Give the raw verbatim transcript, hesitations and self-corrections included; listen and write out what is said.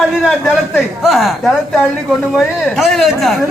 அள்ளினார் ஜலத்தை. ஆ. ஜலத்தை அள்ளி கொண்டு போய் தலையில வச்சார்.